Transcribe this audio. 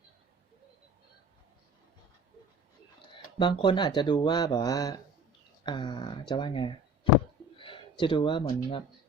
บางคนอาจจะดูว่าแบบว่า จะว่าไง จะดูว่าเหมือนแบบ